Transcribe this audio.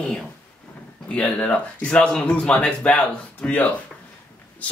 You edited that out. He said I was gonna lose my next battle 3-0.